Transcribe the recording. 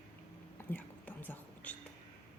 Як ви там захочете.